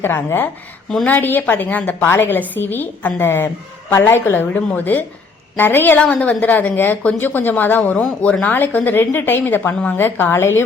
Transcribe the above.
இருக்கிறாங்க. முன்னாடியே பார்த்தீங்கன்னா அந்த பாலைகளை சீவி அந்த பல்லாய்க்குள்ளே விடும்போது நிறையெல்லாம் வந்து வந்துடாதுங்க, கொஞ்சம் கொஞ்சமாக தான் வரும். ஒரு நாளைக்கு வந்து 2 டைம் இதை பண்ணுவாங்க. காலையிலையும்.